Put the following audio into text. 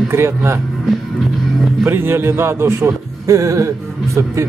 Конкретно приняли на душу, что.